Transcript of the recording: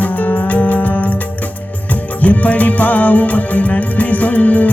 எப்படிப்பா உமக்கு நன்றி சொல்லு.